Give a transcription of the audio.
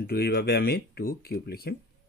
2ৰ বাবে আমি 2 কিউব লিখিম।